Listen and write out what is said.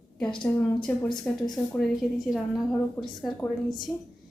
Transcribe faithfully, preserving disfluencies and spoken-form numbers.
গ্যাসটা মুছে পরিষ্কার টরিষ্কার করে রেখে দিয়েছি, রান্নাঘরও পরিষ্কার করে নিয়েছি।